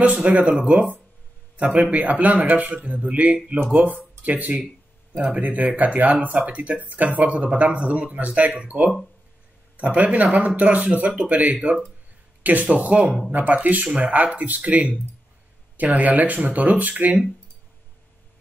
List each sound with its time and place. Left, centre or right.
0.0 s a man's voice: right